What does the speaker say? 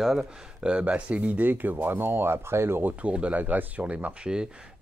C'est l'idée que vraiment, après le retour de la Grèce sur les marchés,